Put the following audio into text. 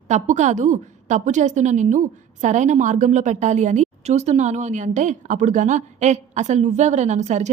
తప్పు కాదు, తప్పు చేస్తున్న నిన్ను సరైన మార్గంలో పెట్టాలి అని చూస్తున్నాను అని అంటే అప్పుడు గణ ఏ అసలు నువ్వెవరే నన్ను సరి